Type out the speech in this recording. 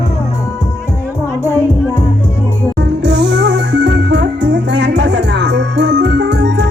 ใจมอบไว้อยาก รอ แม่นบัสนา เจ็บปวดจะจาง